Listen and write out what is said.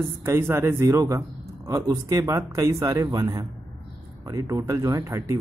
कई सारे ज़ीरो का और उसके बाद कई सारे 1 है, और ये टोटल जो है 31।